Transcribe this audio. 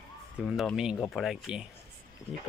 De un domingo por aquí. Y